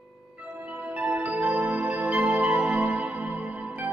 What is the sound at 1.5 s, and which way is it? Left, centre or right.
Music, right.